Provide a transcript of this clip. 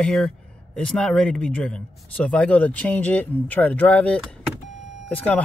Here, it's not ready to be driven. So if I go to change it and try to drive it, it's gonna